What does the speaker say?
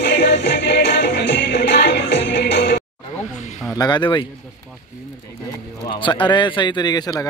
हाँ लगा दे भाई। अरे सही तरीके से लगा।